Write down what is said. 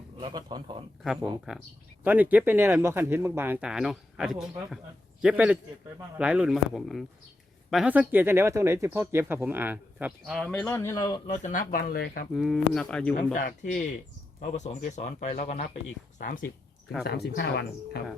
เราก็ถอนถอน ครับผมครับ ตอนนี้เก็บไปแน่แล้วบ่คันเห็นบางๆตาเนาะอาจจะ ครับผมครับ เก็บไป เก็บไปบ้างแล้ว หลายรุ่นมาครับผมบางเขาสังเกตจังไดว่าตรงไหนที่พ่อเก็บครับผมครับ เมลอนนี้เราจะนับวันเลยครับ อืมนับอายุ หลังจากที่เราผสมเกสรไปเราก็นับไปอีก 30ถึง ครับผม 35 วันครับ